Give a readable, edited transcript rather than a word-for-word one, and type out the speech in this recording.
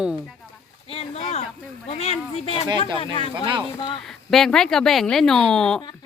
แม่นบ่บ่แม่นสิแบ่งคนละทางไว้นี่บ่ แบ่งไผก็แบ่งเลยเนาะ